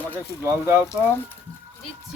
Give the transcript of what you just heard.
আমাকে একটু জল দাও তো। দিচ্ছি।